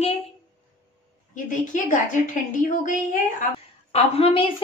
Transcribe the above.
ये देखिए गाजर ठंडी हो गई है। अब हम इसे